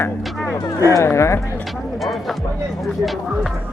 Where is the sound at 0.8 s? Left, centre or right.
Left.